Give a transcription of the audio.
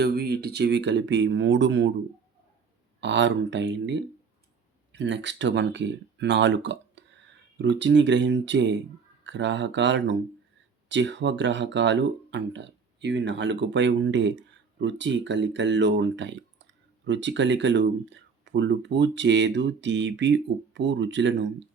చెవి ఇటు చెవి కలిపి 3 3 6 ఉంటాయండి. నెక్స్ట్ మనకి నాలుక. రుచిని గ్రహించే గ్రాహకాలను జిహ్వగ్రాహకాలు అంటారు. ఇవి నాలుకపై ఉండే రుచి కళికల్లో ఉంటాయి. రుచి కళికలు పులుపు, చేదు, తీపి, ఉప్పు రుచులను.